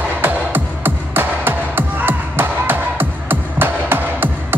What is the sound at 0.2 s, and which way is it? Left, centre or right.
Music, right.